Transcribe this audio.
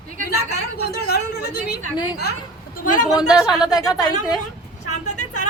विनाकारण गोंधळ घालून राहिले तुम्ही. हा? तुम्हाला गोंधळ घालत आहे का ताई ते? शांततेत चाला.